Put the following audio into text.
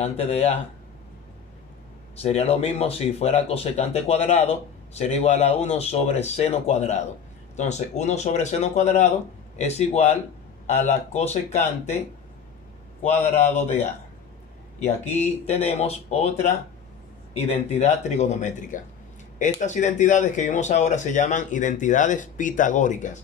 De A sería lo mismo si fuera cosecante cuadrado, sería igual a 1 sobre seno cuadrado. Entonces, 1 sobre seno cuadrado es igual a la cosecante cuadrado de A. Y aquí tenemos otra identidad trigonométrica. Estas identidades que vimos ahora se llaman identidades pitagóricas.